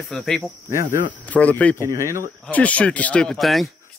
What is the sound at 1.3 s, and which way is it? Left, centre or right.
Speech, left.